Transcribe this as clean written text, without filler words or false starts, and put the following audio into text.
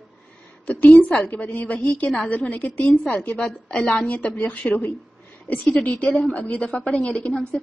तो 3 साल के बाद, यानी वही के नाजिल होने के 3 साल के बाद ऐलानिया तबलीग शुरू हुई। इसकी जो डिटेल है हम अगली दफ़ा पढ़ेंगे, लेकिन हम सिर्फ।